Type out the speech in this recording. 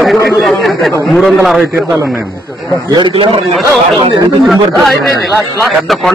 360 తీర్థాలు ఉన్నాయి. 7 కిలోమీటర్లు పెద్ద కొండ.